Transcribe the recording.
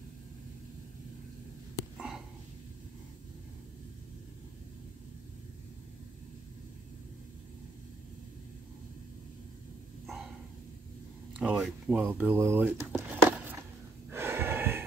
I like Wild Bill Elliott.